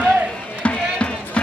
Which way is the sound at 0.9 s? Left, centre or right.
Centre.